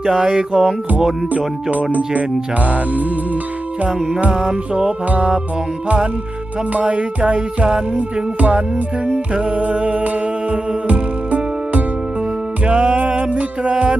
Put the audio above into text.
ใจของคนจนจนเช่นฉัน ช่างงามโสภาผ่องพันทำไมใจฉันจึงฝันถึงเธอ ยามนิทรา